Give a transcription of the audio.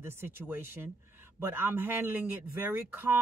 The situation, but I'm handling it very calm.